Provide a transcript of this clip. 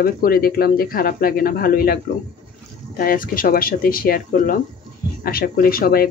করে দেখলাম যে খারাপ লাগে না, ভালোই লাগলো। তাই আজকে সবার সাথে শেয়ার করলাম। আশা করি সবাই।